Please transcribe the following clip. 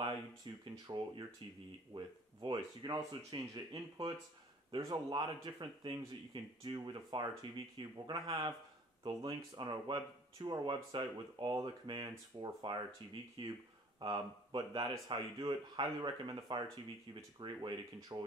Allow you to control your TV with voice. You can also change the inputs. There's a lot of different things that you can do with a Fire TV Cube. We're gonna have the links on our website with all the commands for Fire TV Cube. But that is how you do it. Highly recommend the Fire TV Cube. It's a great way to control